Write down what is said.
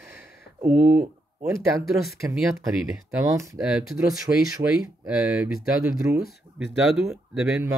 وانت عم تدرس كميات قليله، تمام؟ بتدرس شوي شوي، بيزدادوا الدروس، بيزدادوا لبين ما.